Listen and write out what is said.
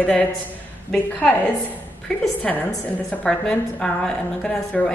That because previous tenants in this apartment, I'm not gonna throw